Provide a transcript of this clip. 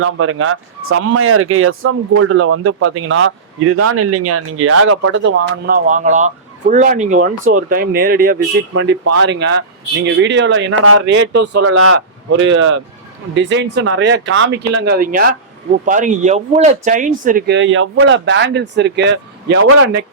பாருங்க, செம்மையா இருக்கு. எஸ்எம் கோல்டுல வந்து பாத்தீங்கன்னா இதுதான் இல்லைங்க, நீங்க ஏகப்பட்டது வாங்கணும்னா வாங்கலாம். ஃபுல்லா நீங்க ஒன்ஸ் ஒரு டைம் நேரடியா விசிட் பண்ணி பாருங்க. நீங்க வீடியோல என்னடா ரேட்டும் சொல்லல, ஒரு டிசைன்ஸும் நிறைய காமிக்கலங்காதீங்க. பாருங்க, எவ்வளவு செயின்ஸ் இருக்கு, எவ்வளவு பேங்கிள்ஸ் இருக்கு, எவ்வளவு நெக்.